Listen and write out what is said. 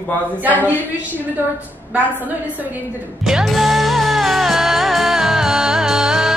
Bazı insanlar Yani 23-24 ben sana öyle söyleyebilirim.